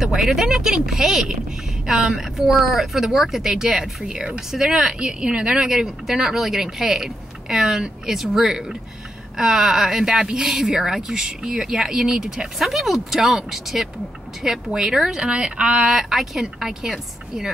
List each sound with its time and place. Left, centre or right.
0.0 s speech: centre